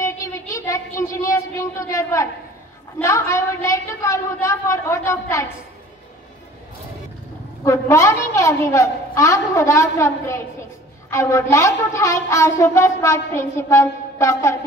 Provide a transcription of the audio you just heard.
Creativity that engineers bring to their work. Now I would like to call Huda for vote of thanks. Good morning everyone. I am Huda from grade 6. I would like to thank our super smart principal Dr.